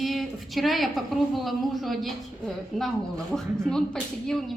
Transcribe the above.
И вчера я попробовала мужу одеть на голову. Но он посидел.